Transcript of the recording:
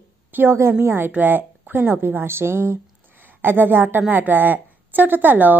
ပြောခဲ့မိရတဲ့အတွက်ခွင့်လွှတ်ပေးပါရှင်။အသက်ပြတမတ်အတွက်ကျုပ်တစ်သက်လုံး။